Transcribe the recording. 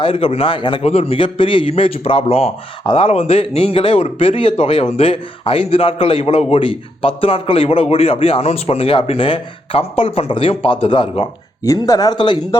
ஆயிருக்கு அப்படின்னா, எனக்கு வந்து ஒரு மிகப்பெரிய இமேஜ் ப்ராப்ளம், அதால் வந்து நீங்களே ஒரு பெரிய தொகையை வந்து 5 நாட்களில் இவ்வளோ கோடி, 10 நாட்களில் இவ்வளோ கோடி அப்படின்னு அனௌன்ஸ் பண்ணுங்க அப்படின்னு கம்பல் பண்ணுறதையும் பார்த்து தான் இருக்கும். இந்த நேரத்தில் இந்த